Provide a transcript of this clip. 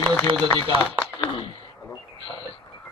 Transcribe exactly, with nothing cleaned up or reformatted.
اهو ٿيو ته جيڪا.